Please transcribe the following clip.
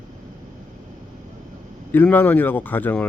1만 원이라고 가정을.